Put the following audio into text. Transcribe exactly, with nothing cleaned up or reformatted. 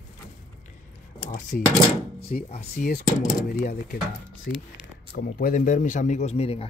Así, ¿sí? Así es como debería de quedar, ¿sí? Como pueden ver, mis amigos, miren,